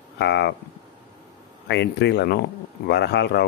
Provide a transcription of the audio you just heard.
ఆ ఎంట్రీలను వరహాలరావు.